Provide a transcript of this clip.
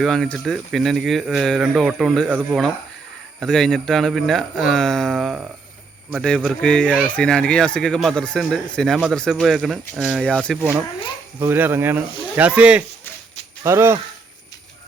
വാങ്ങിച്ചിട്ട് പിന്നെ എനിക്ക് രണ്ട് ഓട്ടോ ഉണ്ട്, അത് പോകണം. അത് കഴിഞ്ഞിട്ടാണ് പിന്നെ മറ്റേ ഇവർക്ക് സിനാനിക്ക് യാസിക്കൊക്കെ മദർസ ഉണ്ട്. സിനാ മദർസയിൽ പോയേക്കണ്, യാസി പോകണം. ഇപ്പോൾ ഇവർ ഇറങ്ങുകയാണ്. യാസി പറോ.